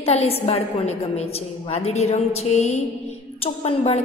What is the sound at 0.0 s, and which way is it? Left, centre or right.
A woman's voice, left.